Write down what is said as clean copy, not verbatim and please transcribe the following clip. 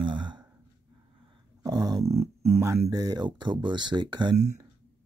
Monday, October 2nd.